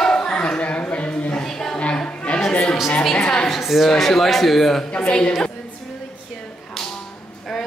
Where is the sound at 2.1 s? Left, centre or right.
Left.